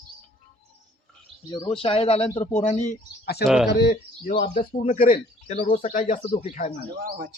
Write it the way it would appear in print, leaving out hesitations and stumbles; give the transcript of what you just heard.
म्हणजे रोज शाळेत आल्यानंतर पोरांनी अशा प्रकारे जेव्हा अभ्यास पूर्ण करेल त्याला रोज सकाळी जास्त धोके खायला मिळणार.